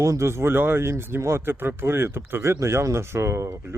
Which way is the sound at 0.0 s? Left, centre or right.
Right.